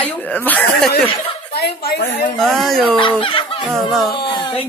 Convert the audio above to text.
Payong, payong, payong. Ayo. Hello.